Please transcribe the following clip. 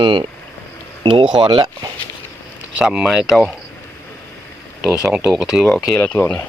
หนูขอนแล้ว ซ้ำไม้เก่า ตัวสองตัวก็ถือว่าโอเคแล้วช่วงนี้